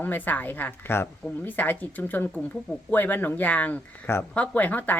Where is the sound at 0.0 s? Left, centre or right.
Left.